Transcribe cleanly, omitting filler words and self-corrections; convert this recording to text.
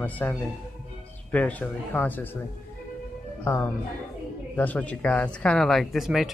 Ascending spiritually, consciously. That's what you got. It's kind of like this matrix.